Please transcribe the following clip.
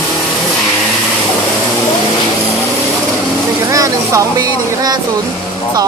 1.5 12B 1.5 0 2.